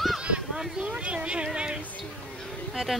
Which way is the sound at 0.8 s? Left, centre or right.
Right.